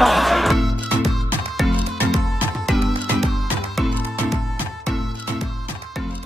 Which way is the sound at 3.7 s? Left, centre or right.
Centre.